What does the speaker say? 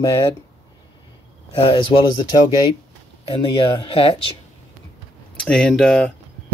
As well as the tailgate and the hatch. And